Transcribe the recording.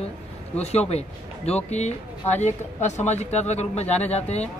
दोषियों पे, जो कि आज एक असामाजिक तत्व के रूप में जाने जाते हैं।